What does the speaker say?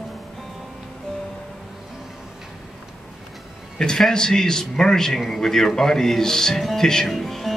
It fancies merging with your body's tissues.